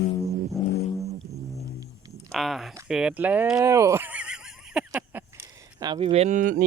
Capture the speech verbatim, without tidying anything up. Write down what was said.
อ่า เกิดแล้ว อ่าพี่เว้นนี่